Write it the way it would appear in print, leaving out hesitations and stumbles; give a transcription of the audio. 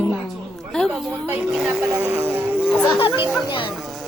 Bukod pa yung pinapalaro. Asa tabi mo niyan?